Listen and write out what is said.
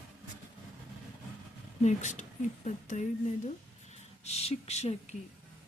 Next 25ನೇದು ಶಿಕ್ಷಕಿ.